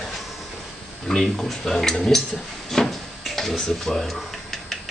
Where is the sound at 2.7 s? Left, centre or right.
Centre.